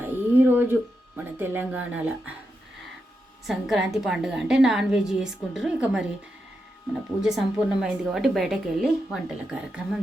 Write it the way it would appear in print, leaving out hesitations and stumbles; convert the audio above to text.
ఈరోజు మన తెలంగాణలో సంక్రాంతి పండుగ అంటే నాన్ వెజ్ చేసుకుంటారు. ఇక మరి మన పూజ సంపూర్ణమైంది కాబట్టి బయటకు వెళ్ళి వంటల కార్యక్రమం.